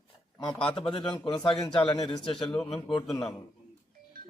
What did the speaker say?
మా పాత పద్ధతులను కొనసాగించాలని రిజిస్ట్రేషన్లు మేము కోరుతున్నాము.